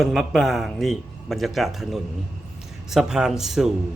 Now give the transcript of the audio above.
มะปรางนี่บรรยากาศถนน สะพานสูง